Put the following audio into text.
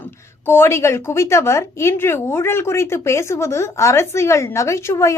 கோடிகள் குவித்தவர் இன்று ஊழல் குறித்து பேசுவது அரசியல் நகைச்சுவை.